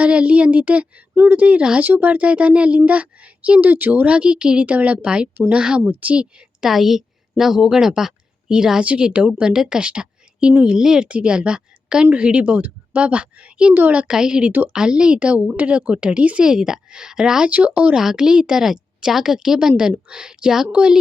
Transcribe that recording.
ಅಲ್ಲಿ ಅಂದಿದ್ದೆ, ನೋಡಿದ್ರೆ ರಾಜು ಬರ್ತಾ ಇದ್ದಾನೆ ಅಲ್ಲಿಂದ ಎಂದು ಜೋರಾಗಿ ಕೇಳಿದವಳ ಬಾಯಿ ಪುನಃ ಮುಚ್ಚಿ, ತಾಯಿ ನಾ ಹೋಗೋಣ ಬಾ, ಈ ರಾಜುಗೆ ಡೌಟ್ ಬಂದರೆ ಕಷ್ಟ, ಇನ್ನು ಇಲ್ಲೇ ಇರ್ತೀವಿ ಅಲ್ವಾ, ಕಂಡು ಹಿಡಿಬಹುದು, ಬಾ ಬಾ ಎಂದು ಅವಳ ಕೈ ಹಿಡಿದು ಅಲ್ಲೇ ಇದ್ದ ಊಟದ ಕೊಠಡಿ ಸೇರಿದ. ರಾಜು ಅವರಾಗಲೇ ಇದ್ದ ಜಾಗಕ್ಕೆ ಬಂದನು. ಯಾಕೋ ಅಲ್ಲಿ.